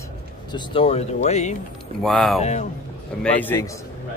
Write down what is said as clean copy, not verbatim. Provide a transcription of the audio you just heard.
To store it away. Wow. Yeah. Amazing.